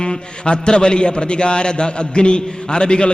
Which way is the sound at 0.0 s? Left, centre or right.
Left.